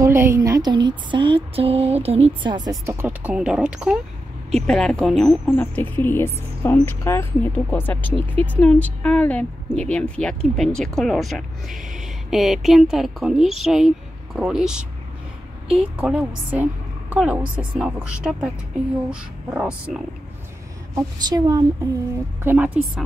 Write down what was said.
Kolejna donica to donica ze stokrotką Dorotką i pelargonią. Ona w tej chwili jest w pączkach, niedługo zacznie kwitnąć, ale nie wiem w jakim będzie kolorze. Pięterko niżej, króliś i koleusy. Koleusy z nowych szczepek już rosną. Obcięłam klematisa.